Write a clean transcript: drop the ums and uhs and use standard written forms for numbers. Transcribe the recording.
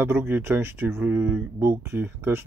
Na drugiej części bułki też.